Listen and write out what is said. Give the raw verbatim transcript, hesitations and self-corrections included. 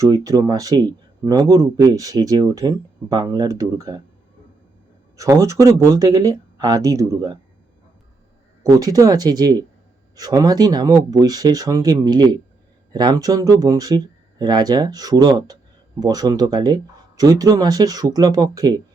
চৈত্র মাসেই নবরূপে সেজে ওঠেন বাংলার দুর্গা। সহজ করে বলতে গেলে আদি দুর্গা। কথিত আছে যে সমাধি নামক বৈশ্যের সঙ্গে মিলে রামচন্দ্র বংশীর রাজা সুরথ বসন্তকালে চৈত্র মাসের শুক্লপক্ষে।